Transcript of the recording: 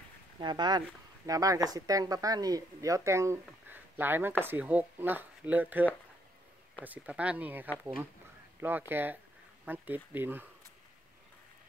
หน้าบ้าน หน้าบ้านก็สิแต่งประมาณนี้ เดี๋ยวแต่งหลายมันก็สิรกเนาะ เลอะเทอะ ก็สิประมาณนี้ครับผม รอแค่มันติดดิน